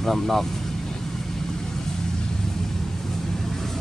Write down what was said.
5 10។